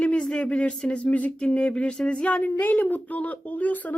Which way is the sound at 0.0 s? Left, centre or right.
Left.